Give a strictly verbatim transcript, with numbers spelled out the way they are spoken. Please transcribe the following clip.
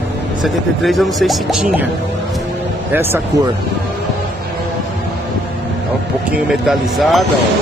setenta e três eu não sei se tinha essa cor. É um pouquinho metalizada, ó.